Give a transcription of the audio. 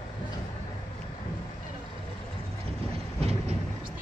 (no speech)